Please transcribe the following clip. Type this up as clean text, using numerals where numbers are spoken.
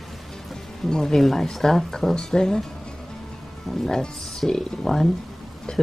Moving my stuff close there. And let's see, 1, 2.